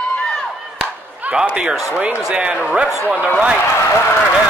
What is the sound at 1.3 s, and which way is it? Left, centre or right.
Speech, centre.